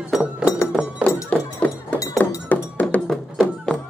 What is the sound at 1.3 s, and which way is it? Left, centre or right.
Music, centre.